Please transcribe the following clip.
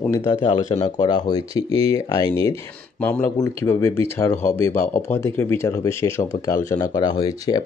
19 ধারাতে আলোচনা করা হয়েছে এই আইনের মামলাগুলো কীভাবে বিচার হবে বা অপরাধে কীভাবে বিচার হবে সে সম্পর্কে আলোচনা করা হয়েছে।